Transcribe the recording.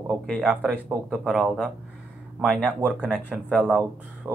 Okay, after I spoke to Paralda, my network connection fell out.